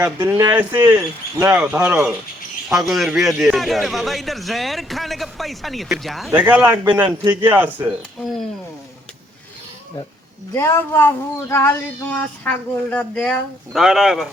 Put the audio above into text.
দিল নিয়ে আইছি, নাও ধরো, ছাগলের বিয়ে দিয়ে নি আগে। बाबा इधर जहर खाने का पैसा नहीं है, तू जा। দেখা লাগবে না, ঠিকই আছে। দেও বাবু, তাহলে তোমার ছাগলটা দেও। দাঁড়া।